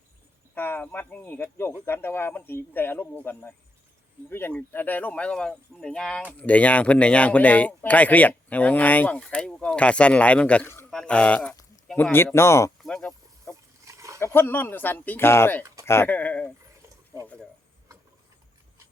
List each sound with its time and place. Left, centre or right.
0.5 s speech: left
1.4 s speech: left
4.3 s speech: left; by 6.2 s centre
6.4 s speech: left
12.1 s speech: left
12.9 s speech: centre
13.8 s a sound: right
14.2 s speech: left
15.3 s speech: left
16.0 s speech: left